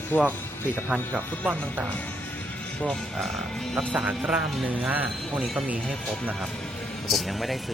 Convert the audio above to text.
พวกผลิตภัณฑ์เกี่ยวกับฟุตบอลต่างๆ พวก รักษากล้ามเนื้อ พวกนี้ก็มีให้ครบนะครับแต่ผมยังไม่ได้ซื้อ